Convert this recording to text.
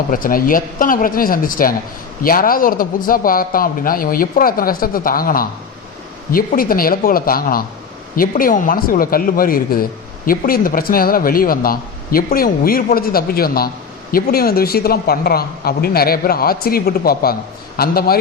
பிரச்சனை, எத்தனை பிரச்சனையும் சந்திச்சிட்டாங்க. யாராவது ஒருத்தன் புதுசாக பார்த்தான் அப்படின்னா, இவன் எப்படி எத்தனை கஷ்டத்தை தாங்கினான், எப்படி இத்தனை இழப்புகளை தாங்கினான், எப்படி அவன் மனசு இவ்வளோ கல் மாதிரி இருக்குது, எப்படி இந்த பிரச்சனையெல்லாம் வெளியே வந்தான், எப்படி அவன் உயிர் பொழைச்சி தப்பிச்சு வந்தான், எப்படி இவன் இந்த விஷயத்தெல்லாம் பண்ணுறான் அப்படின்னு நிறைய பேர் ஆச்சரியப்பட்டு பார்ப்பாங்க. அந்த மாதிரி.